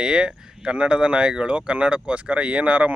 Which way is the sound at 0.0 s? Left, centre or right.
Right.